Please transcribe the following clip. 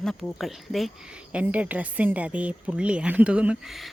പൂക്കൾ. ദേ എന്റെ ഡ്രസ്സിന്റെ അതേ പുള്ളിയാണെന്ന് തോന്നുന്നു.